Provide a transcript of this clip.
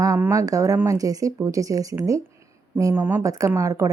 మా అమ్మ గౌరమ్మని చేసి పూజ చేసింది. మేమమ్మ బతుకమ్మ ఆడుకోవడానికి.